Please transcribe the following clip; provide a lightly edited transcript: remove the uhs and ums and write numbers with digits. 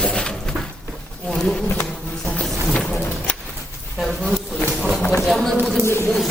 О, не будемо зараз. Так, голосуємо. Ми будемо.